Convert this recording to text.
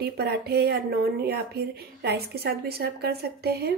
पराठे या नॉन या फिर राइस के साथ भी सर्व कर सकते हैं।